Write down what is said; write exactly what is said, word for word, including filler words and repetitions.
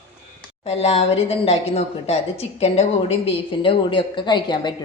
അപ്പോൾ എല്ലാവരും ഇത് ഉണ്ടാക്കി നോക്കിട്ടോ. അത് ചിക്കന്റെ കൂടിയും ബീഫിന്റെ കൂടിയും ഒക്കെ കഴിക്കാൻ പറ്റും.